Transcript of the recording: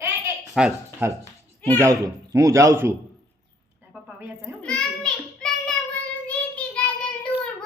હાલ હાલ, હું જાઉં છું, હું જાઉં છું. તારા પપ્પા વયા જાય હો.